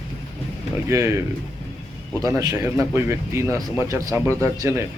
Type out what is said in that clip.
કારણ કે પોતાના શહેરના કોઈ વ્યક્તિના સમાચાર સાંભળતા જ છે ને.